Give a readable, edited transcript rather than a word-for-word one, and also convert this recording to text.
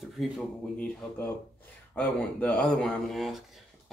Three people we need help out. The other one I'm gonna ask.